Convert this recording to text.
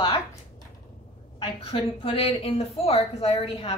Black. I couldn't put it in the 4 because I already have